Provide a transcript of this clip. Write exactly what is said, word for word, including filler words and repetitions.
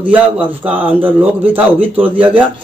दिया और उसका अंडर लॉक भी था, वो भी तोड़ दिया गया।